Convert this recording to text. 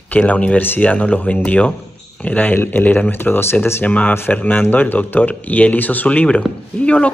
Que en la universidad nos los vendió. Él era nuestro docente, se llamaba Fernando, el doctor, y él hizo su libro. Y yo lo